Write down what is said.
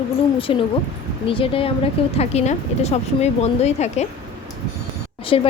মুছে নেবো। নিচেটায় আমরা কেউ থাকি না, এটা সবসময় বন্ধই থাকে। পাশের।